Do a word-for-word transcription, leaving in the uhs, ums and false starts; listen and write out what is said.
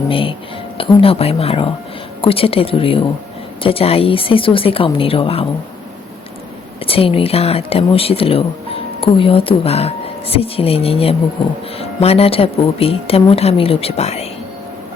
မဲ့အခုနောက်ပိုင်းမှာတော့ကိုချစ်တဲ့သူတွေကိုကြာကြာကြီးစိတ်ဆိုးစိတ်ကောက်မနေတော့ပါဘူး။အချိန်တွေကတန်ဖိုးရှိသလိုကိုရောသူပါစိတ်ကြည်လင်ငြိမ်းချမ်းမှုကိုမာနထက်ပိုပြီးတန်ဖိုးထားမိလို့ဖြစ်ပါတယ်။